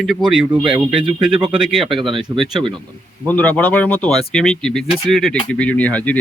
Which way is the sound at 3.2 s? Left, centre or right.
Centre.